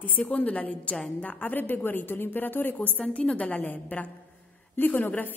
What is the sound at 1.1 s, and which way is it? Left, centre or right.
A woman's voice, left.